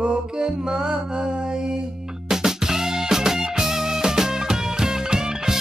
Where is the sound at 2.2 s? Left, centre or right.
Centre.